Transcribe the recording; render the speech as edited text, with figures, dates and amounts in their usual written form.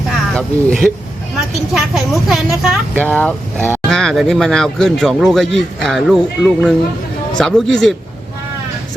ค่ะ ครับพี่ มากินชาไข่มุกแทนนะคะ ครับห้าตอนนี้มะนาวขึ้นสองลูกก็ยี่ลูกหนึ่งสามลูก20